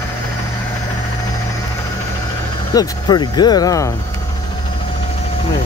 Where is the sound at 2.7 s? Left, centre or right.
Centre.